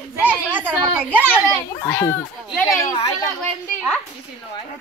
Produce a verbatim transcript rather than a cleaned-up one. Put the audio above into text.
Se le hizo, se le hizo la Wendy. ¿Ah? Y si no hay.